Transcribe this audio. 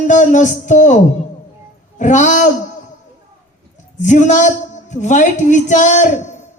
नसतो. राग, जीवनात वाईट विचार.